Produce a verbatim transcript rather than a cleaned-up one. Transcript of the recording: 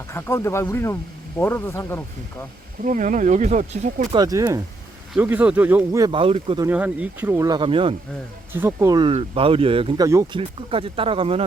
가까운데 봐. 우리는 멀어도 상관없으니까. 그러면은 여기서 지석골까지 여기서 저 요 위에 마을 있거든요. 한 이 킬로미터 올라가면 네. 지석골 마을이에요. 그러니까 요 길 끝까지 따라가면은.